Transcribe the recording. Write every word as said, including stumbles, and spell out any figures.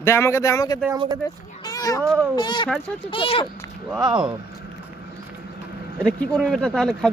দে আমাকে, দে আমাকে, দে আমাকে, দে। ও ছাড় ছাড় ছাড়, ছাড়। ওয়াও, এটা কি করবে বেটা তাহলে? খাবি।